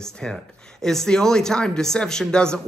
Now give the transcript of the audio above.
Tent. It's the only time deception doesn't